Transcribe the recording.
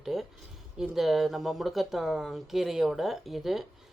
இந்த நம்ம முடக்கத்தான் கீரையோட இது.